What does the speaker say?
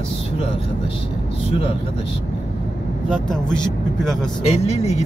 Sür arkadaş ya. Sür arkadaşım ya. Zaten vıcık bir plakası var. 50 ile.